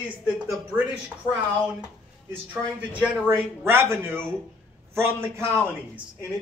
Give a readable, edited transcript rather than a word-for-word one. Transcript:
That the British Crown is trying to generate revenue from the colonies, and it